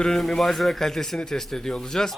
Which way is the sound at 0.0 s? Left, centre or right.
Centre.